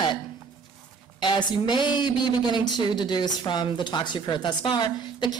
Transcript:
As you may be beginning to deduce from the talks you've heard thus far, the